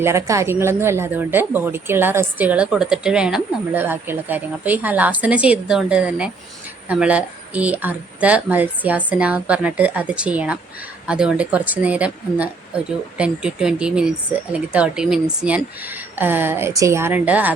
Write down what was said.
ചില്ലറ കാര്യങ്ങളൊന്നുമല്ല. അതുകൊണ്ട് ബോഡിക്കുള്ള റെസ്റ്റുകൾ കൊടുത്തിട്ട് വേണം നമ്മൾ ബാക്കിയുള്ള കാര്യങ്ങൾ. അപ്പോൾ ഈ ഹലാസന ചെയ്തതുകൊണ്ട് തന്നെ നമ്മൾ ഈ അർദ്ധ മത്സ്യാസന പറഞ്ഞിട്ട് അത് ചെയ്യണം. അതുകൊണ്ട് കുറച്ച് നേരം ഒന്ന് ഒരു 10 to 20 minutes അല്ലെങ്കിൽ 30 മിനിറ്റ്സ് ഞാൻ ചെയ്യാറുണ്ട്.